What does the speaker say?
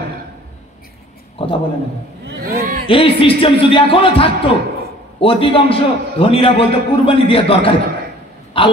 কথা বলে না। এই সিস্টেম যদি এখনো থাকতো, অধিকাংশ ধনীরা বলতো কুরবানি দেওয়ার দরকার কি?